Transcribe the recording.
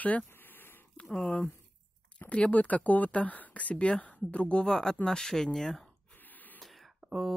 Уже требует какого-то к себе другого отношения.